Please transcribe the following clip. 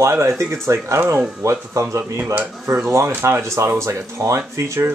Why, but I think it's like, I don't know what the thumbs up mean, but for the longest time I just thought it was like a taunt feature.